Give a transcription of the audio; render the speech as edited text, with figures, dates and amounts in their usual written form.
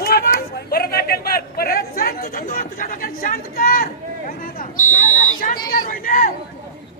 परत अटॅक मार परत. चल तुझ्या डोक्यात शांत कर, शांत कर रोहिणी.